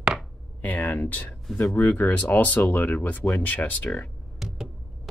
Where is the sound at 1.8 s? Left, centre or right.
Left.